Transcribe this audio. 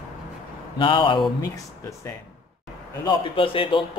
Now I will mix the sand. A lot of people say don't put